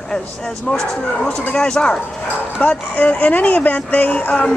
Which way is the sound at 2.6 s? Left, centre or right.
Left.